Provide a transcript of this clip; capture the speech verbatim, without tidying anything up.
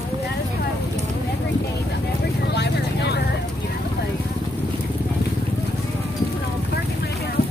That is how I will go to every game and every concert ever. You know, like,